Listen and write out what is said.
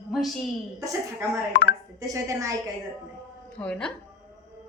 म्हशी. तशाच हाका मारायच्या असतात, त्याशिवाय त्यांना ऐकायला जात नाही. होय ना.